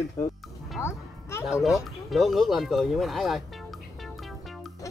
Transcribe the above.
Đâu lúa, lúa ngước lên cười như mấy nãy rồi.